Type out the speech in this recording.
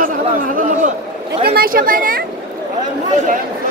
انت ما شبنا.